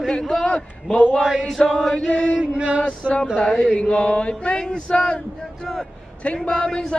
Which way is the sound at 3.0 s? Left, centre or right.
Right.